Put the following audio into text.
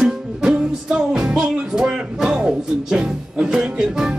Tombstone bullets, wearing balls and chains. I'm drinking.